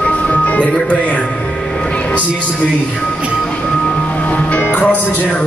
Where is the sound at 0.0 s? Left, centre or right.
Left.